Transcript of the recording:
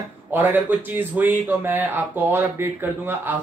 और अगर कुछ चीज़ हुई तो मैं आपको और अपडेट कर दूंगा।